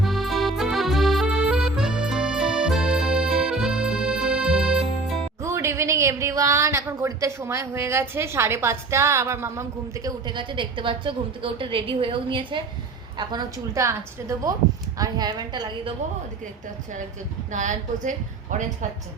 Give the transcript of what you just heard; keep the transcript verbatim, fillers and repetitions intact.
Good evening everyone, এখন ঘড়িতে সময় হয়ে গেছে সাড়ে পাঁচটা। আমার মামাম ঘুম থেকে উঠে গেছে, দেখতে পাচ্ছ ঘুম থেকে উঠে রেডি হয়েও নিয়েছে। এখনও চুলটা আঁচড়ে দেবো আর হেয়ার ব্যান্ডটা লাগিয়ে দেবো। ওদিকে দেখতে পাচ্ছ আরেকজন নারায়ণ পোজে অরেঞ্জ খাচ্ছে।